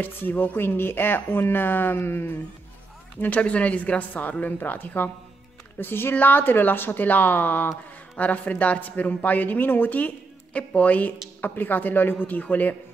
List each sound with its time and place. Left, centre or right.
0.0 s speech: left
3.2 s speech: left